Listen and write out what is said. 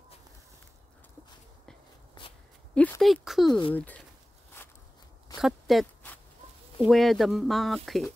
If they could cut that where the mark